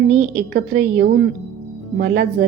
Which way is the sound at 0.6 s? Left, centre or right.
Right.